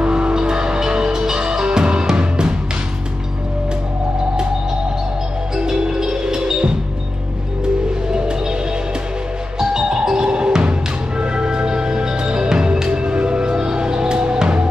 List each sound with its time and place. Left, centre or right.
0.0 s music: right
5.6 s music: centre
8.1 s music: centre
9.6 s music: centre